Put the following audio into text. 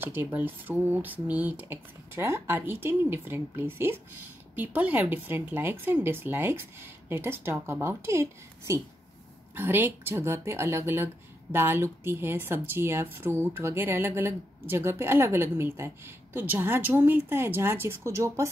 Vegetables, fruits, meat, etc. are eaten in different places. People have different likes and dislikes. Let us talk about it. See, हर एक जगह पे अलग अलग दाल उगती है, सब्जियाँ, फ्रूट वगैरह अलग अलग जगह पे अलग अलग मिलता है। तो जहाँ जो मिलता है, जहाँ जिसको जो पसंद।